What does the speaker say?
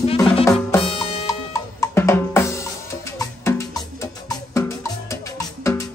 (no speech)